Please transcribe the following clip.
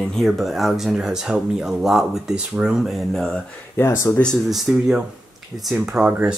In here, but Alexandra has helped me a lot with this room, and yeah, so this is the studio. It's in progress.